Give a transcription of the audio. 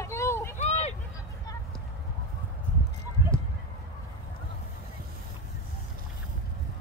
Go!